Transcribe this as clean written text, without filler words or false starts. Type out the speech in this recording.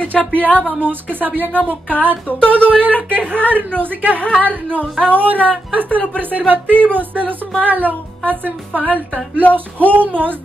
Que chapeábamos, que sabían a mocato. Todo era quejarnos y quejarnos. Ahora hasta los preservativos de los malos hacen falta. Los humos.